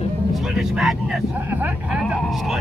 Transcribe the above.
شكون اللي جمع هاد الناس؟ هذا شكون؟